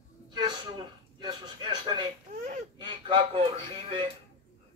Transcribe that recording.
Gdje su smješteni i kako žive.